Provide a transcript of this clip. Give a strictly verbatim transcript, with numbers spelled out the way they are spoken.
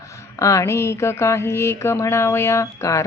आणिक काही एक म्हणावया. कारण.